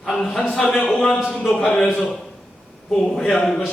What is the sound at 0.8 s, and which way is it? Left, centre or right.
Speech, centre.